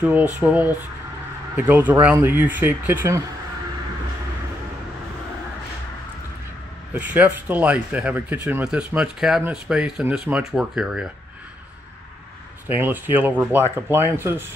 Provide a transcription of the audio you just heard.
Stool swivels that goes around the U-shaped kitchen. A chef's delight to have a kitchen with this much cabinet space and this much work area. Stainless steel over black appliances.